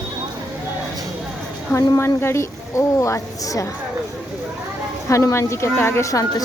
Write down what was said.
হনুমানগড়ি, ও আচ্ছা, হনুমানজিকে তো আগে সন্তুষ্ট।